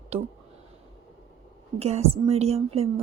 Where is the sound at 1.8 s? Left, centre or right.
Right.